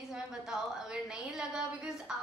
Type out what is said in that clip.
हमें बताओ अगर नहीं लगा, because.